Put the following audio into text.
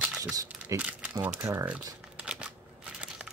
It's just 8 more cards.